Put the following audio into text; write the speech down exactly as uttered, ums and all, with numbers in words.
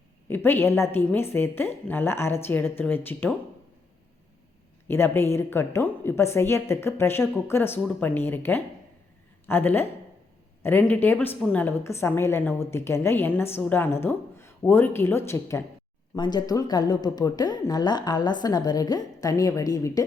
இப்போ எல்லாத்தையுமே சேர்த்து நல்லா அரைச்சி எடுத்து வச்சிட்டோம். இது அப்படியே இருக்கட்டும். இப்போ செய்யறதுக்கு ப்ரெஷர் குக்கரை சூடு பண்ணியிருக்கேன். அதில் ரெண்டு டேபிள் ஸ்பூன் அளவுக்கு சமையல் எண்ணெய் ஊற்றிக்கங்க. எண்ணெய் சூடானதும் ஒரு கிலோ சிக்கன், மஞ்சத்தூள், கல்லுப்பு போட்டு நல்லா அலசின பிறகு தண்ணியை வடிய விட்டு.